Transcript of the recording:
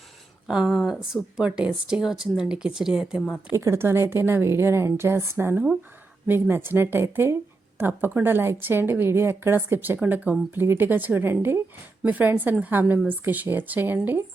Super టేస్టీగా వచ్చిందండి కిచిడి అయితే మాత్రం. ఇక్కడితోనైతే నా వీడియోని ఎండ్ చేస్తున్నాను. మీకు నచ్చినట్టయితే తప్పకుండా లైక్ చేయండి. వీడియో ఎక్కడ స్కిప్ చేయకుండా కంప్లీట్గా చూడండి. మీ friends and family మెంబర్స్కి షేర్ చేయండి.